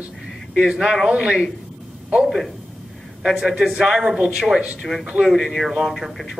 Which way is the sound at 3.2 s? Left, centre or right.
Centre.